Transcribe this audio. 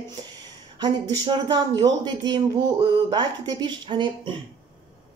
Hani dışarıdan yol dediğim bu belki de bir hani.